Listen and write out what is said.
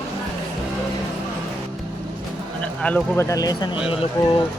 અને આ લોકો બધા લે છે ને એ લોકો.